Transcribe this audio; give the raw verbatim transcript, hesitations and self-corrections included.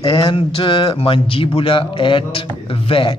And uh, mandibula at V.